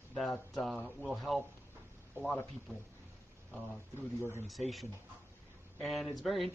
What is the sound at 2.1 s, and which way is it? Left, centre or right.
Speech, right.